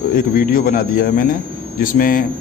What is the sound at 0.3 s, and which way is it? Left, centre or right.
A man's voice, left.